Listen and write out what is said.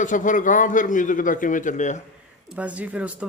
سفر اگانہہ فیر میوزک دا کیویں چلیا؟ بس جی، فیر اس توں